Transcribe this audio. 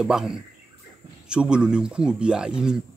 Ba ho. Sobolo no nku obiara, yɛnim.